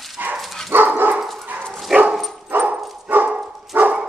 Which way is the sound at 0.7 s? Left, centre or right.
Right.